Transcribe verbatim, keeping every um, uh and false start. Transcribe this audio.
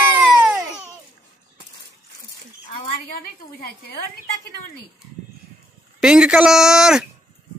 Pink colour.